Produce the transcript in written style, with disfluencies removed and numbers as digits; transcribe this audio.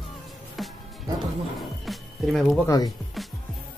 तेरी महबूबा कहाँ गई?